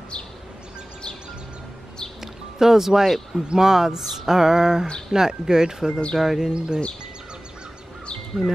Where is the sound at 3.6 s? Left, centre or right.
Centre.